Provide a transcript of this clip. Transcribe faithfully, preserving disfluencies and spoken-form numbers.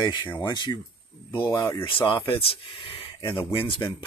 Once you blow out your soffits and the wind's been